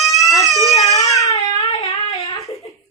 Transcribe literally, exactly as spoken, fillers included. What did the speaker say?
আর তুই আয় আয় আয় আয়।